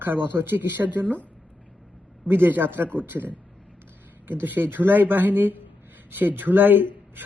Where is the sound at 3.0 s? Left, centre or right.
Right.